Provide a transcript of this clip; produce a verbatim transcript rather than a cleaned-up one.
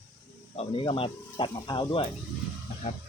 ต่อวันนี้ก็มาตัดมะพร้าวด้วย นะครับ